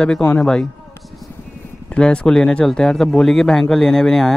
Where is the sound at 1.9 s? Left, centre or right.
Centre.